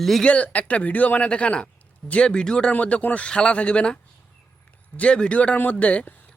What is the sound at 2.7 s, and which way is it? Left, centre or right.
Speech, left.